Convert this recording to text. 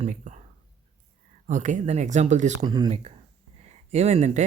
మీకు. ఓకే, దాని ఎగ్జాంపుల్ తీసుకుంటున్నాను మీకు. ఏమైందంటే.